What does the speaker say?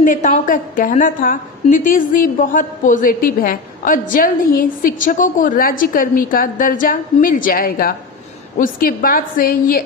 नेताओं का कहना था, नीतीश जी बहुत पॉजिटिव हैं और जल्द ही शिक्षकों को राज्यकर्मी का दर्जा मिल जाएगा। उसके बाद से ये